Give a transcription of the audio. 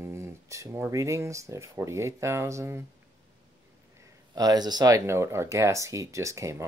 Two more readings. There's 48,000. As a side note, our gas heat just came